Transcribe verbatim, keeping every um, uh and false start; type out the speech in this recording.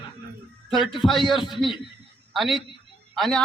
Thirty five years मी आणि आणि.